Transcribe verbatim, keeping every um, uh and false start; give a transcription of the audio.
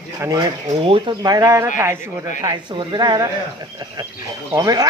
อันนี้โอ้ยต้นไม้ได้นะถ่ายสูตรอะถ่ายสูตรไม่ได้นะ อ๋อไม่